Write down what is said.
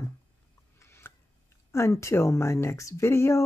Until my next video,